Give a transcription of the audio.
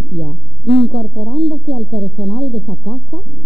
Incorporándose al personal de esa casa.